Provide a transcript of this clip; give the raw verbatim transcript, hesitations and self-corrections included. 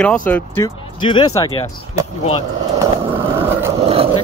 Can also do, do this, I guess, if you want.